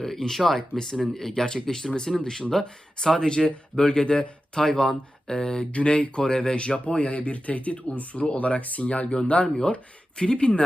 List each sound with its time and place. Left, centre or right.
0.0 s speech: centre; by 10.6 s left